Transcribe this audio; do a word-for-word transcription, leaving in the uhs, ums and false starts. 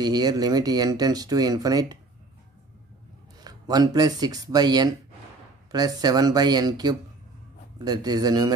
Here limit n tends to infinite one plus six by n plus seven by n cube, that is the numerator.